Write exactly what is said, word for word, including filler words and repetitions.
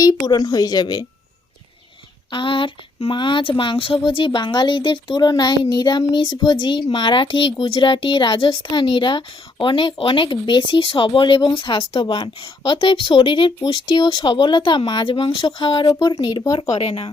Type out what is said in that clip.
পূরণ হয়ে যাবে। আর মাছ মাংসভোজী বাঙালিদের তুলনায় নিরামিষভোজী মারাঠি, গুজরাটি, রাজস্থানিরা অনেক অনেক বেশি সবল এবং স্বাস্থ্যবান। অতএব শরীরের পুষ্টি ও সবলতা মাছ মাংস খাওয়ার ওপর নির্ভর করে না।